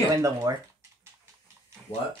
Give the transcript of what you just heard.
Win the war. What?